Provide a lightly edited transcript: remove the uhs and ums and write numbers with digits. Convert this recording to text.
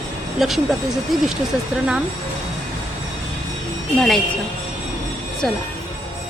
लक्ष्मी प्राप्तीसाठी विष्णू सहस्त्रनाम म्हणायचं. चला.